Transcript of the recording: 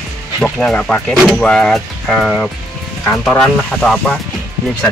Boxnya nggak pakai, buat kantoran lah atau apa, ini bisa.